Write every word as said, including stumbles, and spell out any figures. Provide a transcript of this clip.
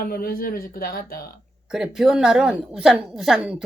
한번 외수를 짚고 나갔다가. 그래, 비 온 날은 우산 우산.